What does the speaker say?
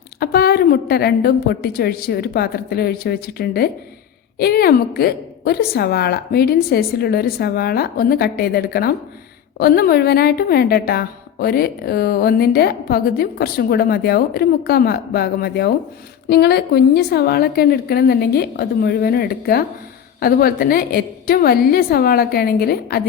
അപ്പോൾ ആ ഒരു മുട്ട രണ്ടും പൊട്ടിച്ചൊഴിച്ച് ഒരു പാത്രത്തിൽ ഒഴിച്ച് വെച്ചിട്ടുണ്ട്. ഇനി നമുക്ക് ഒരു സവാള, മീഡിയം സൈസിലുള്ളൊരു സവാള ഒന്ന് കട്ട് ചെയ്തെടുക്കണം. ഒന്ന് മുഴുവനായിട്ടും വേണ്ട കേട്ടോ, ഒന്നിന്റെ പകുതിയും കുറച്ചും കൂടെ മതിയാവും, ഒരു മുക്കാൽ ഭാഗം മതിയാവും. നിങ്ങൾ കുഞ്ഞ് സവാളൊക്കെയാണ് എടുക്കണമെന്നുണ്ടെങ്കിൽ അത് മുഴുവനും എടുക്കുക. അതുപോലെ തന്നെ ഏറ്റവും വലിയ സവാളൊക്കെ ആണെങ്കിൽ.